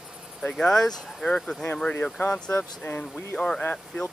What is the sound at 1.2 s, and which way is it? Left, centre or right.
Speech, left.